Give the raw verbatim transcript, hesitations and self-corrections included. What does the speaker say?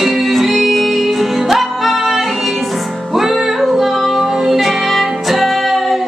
Realize we're alone at the